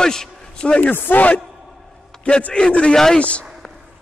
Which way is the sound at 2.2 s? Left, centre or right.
Left.